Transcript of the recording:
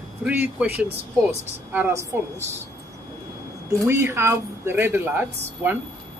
Three questions posed are as follows. Do we have the red alerts? One.